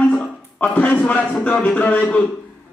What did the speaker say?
28 वडा क्षेत्रभित्र रहेको।